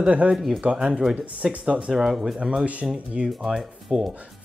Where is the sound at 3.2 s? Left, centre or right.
Centre.